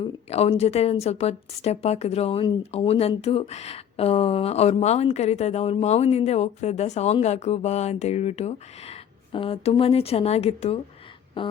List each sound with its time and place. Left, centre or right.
0.0 s speech: left